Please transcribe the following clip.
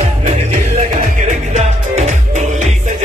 मैंने दिल लगा के रखना।